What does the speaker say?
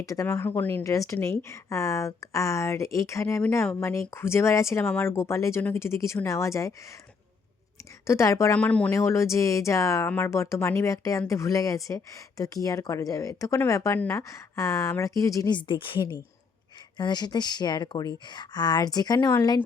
এটাতে আমার এখন কোনো ইন্টারেস্ট নেই। আর এখানে আমি না মানে খুঁজে বেড়াচ্ছিলাম আমার গোপালের জন্য যদি কিছু নেওয়া যায়। তো তারপর আমার মনে হলো যে যা আমার বর্তমানই ব্যাগটাই আনতে ভুলে গেছে, তো কী আর করা যাবে। তো কোনো ব্যাপার না, আমরা কিছু জিনিস দেখে নিই, তাদের সাথে শেয়ার করি। আর যেখানে অনলাইন।